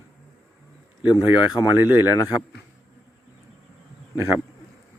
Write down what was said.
เริ่มทยอยเข้ามาเรื่อยๆแล้วนะครับ